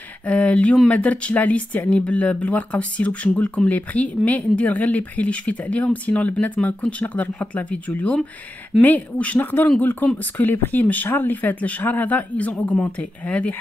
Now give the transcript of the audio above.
اليوم ما درتش la liste يعني بالورقة والستيلو باش نقول لكم les prix، mais ندير غير les prix اللي شفيت عليهم، sinon البنات ما كنتش نقدر نحط la vidéo اليوم. Mais واش نقدر نقول لكم، est-ce que les prix من الشهر اللي فات للشهر هذا ils ont augmenté. هذه.